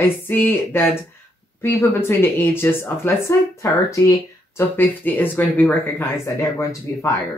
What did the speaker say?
I see that people between the ages of, let's say, 30 to 50 is going to be recognized that they're going to be fired.